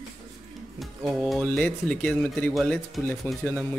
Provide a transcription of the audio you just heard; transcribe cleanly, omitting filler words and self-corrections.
O LED, si le quieres meter igual LEDs, pues le funciona muy